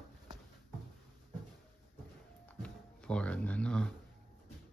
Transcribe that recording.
فوق عندنا هنا.